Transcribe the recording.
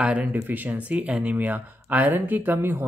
Iron deficiency anaemia. Iron की कमी।